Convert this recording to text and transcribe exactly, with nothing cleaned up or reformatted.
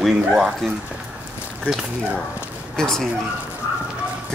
Wing walking. Good heel. Heel, Sandy.